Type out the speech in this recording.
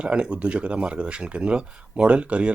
आणि उद्योजकता मार्गदर्शन केंद्र, मॉडेल करिअर.